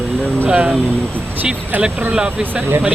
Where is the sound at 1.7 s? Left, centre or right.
Right.